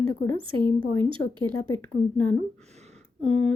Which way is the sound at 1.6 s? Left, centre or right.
Centre.